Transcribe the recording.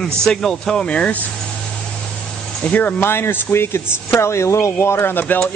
Signal tow mirrors. I hear a minor squeak. It's probably a little water on the belt.